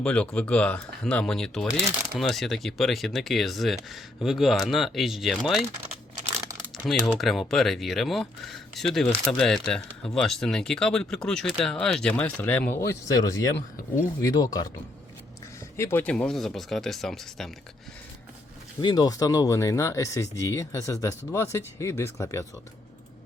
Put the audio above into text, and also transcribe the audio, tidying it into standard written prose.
Кабельок VGA на моніторі. У нас є такі перехідники з VGA на HDMI. Ми його окремо перевіримо. Сюди ви вставляєте ваш синенький кабель, прикручуєте, а HDMI вставляємо ось в цей роз'єм у відеокарту. І потім можна запускати сам системник. Windows встановлений на SSD, SSD 120 і диск на 500.